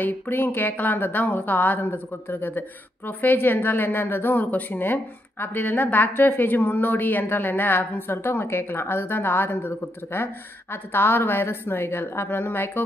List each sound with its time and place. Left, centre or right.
0.0 s a woman's voice: left